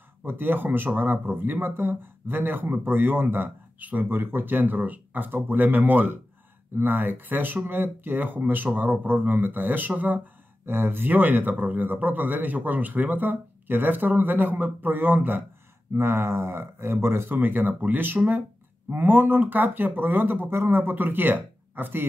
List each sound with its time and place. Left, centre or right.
0.3 s speech: right
4.1 s speech: right
10.6 s speech: right
16.0 s speech: right
17.3 s speech: right